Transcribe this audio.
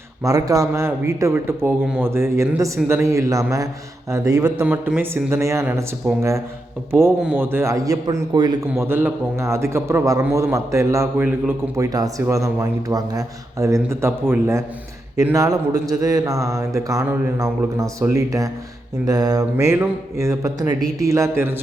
மறக்காமல் வீட்டை விட்டு போகும்போது எந்த சிந்தனையும் இல்லாமல் தெய்வத்தை மட்டுமே சிந்தனையாக நினச்சி போங்க. போகும்போது ஐயப்பன் கோயிலுக்கு முதல்ல போங்க. அதுக்கப்புறம் வரும்போது மற்ற எல்லா கோயில்களுக்கும் போயிட்டு ஆசீர்வாதம் வாங்கிட்டு வாங்க. அதில் எந்த தப்பும் இல்லை. என்னால் முடிஞ்சது நான் இந்த காணொலியில் நான் உங்களுக்கு நான் சொல்லிட்டேன். இந்த மேலும் இதை பற்றின டீட்டெயிலாக தெரிஞ்சு.